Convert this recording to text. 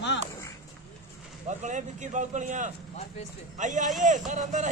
बहुत बढ़िया विक्की, बहुत बढ़िया। आइए आइए सर, अंदर।